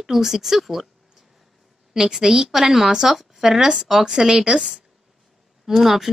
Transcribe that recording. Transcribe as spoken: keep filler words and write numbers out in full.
Two six four. Next, the equivalent mass of ferrous oxalate is மூணு option.